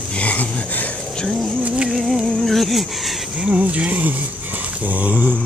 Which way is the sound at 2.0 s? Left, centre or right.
Centre.